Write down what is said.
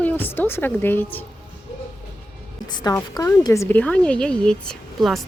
149. Підставка для зберігання яєць. Пластик.